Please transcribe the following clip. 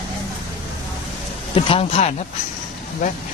เป็นทางผ่านครับแวะ